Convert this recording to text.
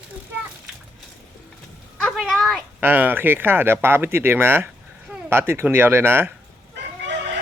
เอาไปเลย โอเคค่ะ เดี๋ยวป้าไปติดเองนะ ป้าติดคนเดียวเลยนะ